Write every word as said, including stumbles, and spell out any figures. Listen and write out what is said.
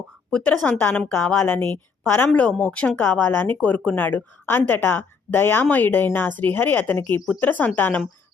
పుత్ర సంతానం కావాలని, పరంలో మోక్షం కావాలని కోరుకున్నాడు. అంతటా దయామయుడైన శ్రీహరి అతనికి పుత్ర సంతానం.